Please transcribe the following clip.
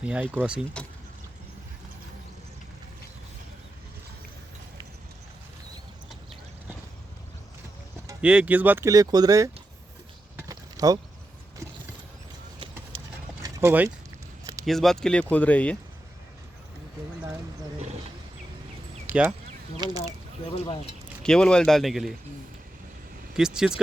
यहाँ ही क्रॉसिंग। ये किस बात के लिए खोद रहे हो? हो भाई, किस बात के लिए खोद रहे ये? क्या? Cable wire. Cable wire डालने के लिए। किस चीज़ का?